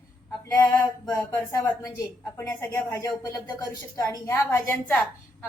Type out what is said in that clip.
आपल्या परसावात म्हणजे आपण या सगळ्या भाज्या उपलब्ध करू शकतो आणि ह्या भाज्यांचा.